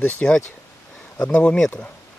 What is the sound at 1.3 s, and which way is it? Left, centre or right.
Speech, left.